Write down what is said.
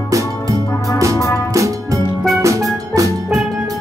(no speech)